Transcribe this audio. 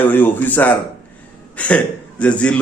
ওই অফিসার যে।